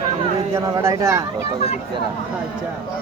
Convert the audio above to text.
কেন বেটা এটা? আচ্ছা।